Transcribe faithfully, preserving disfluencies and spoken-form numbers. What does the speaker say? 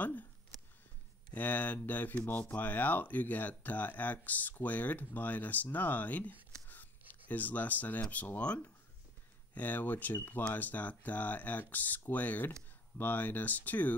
And if you multiply out, you get uh, x squared minus nine is less than epsilon, and which implies that uh, x squared minus two.